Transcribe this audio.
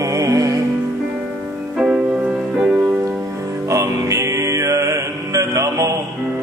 A mi je nedamo.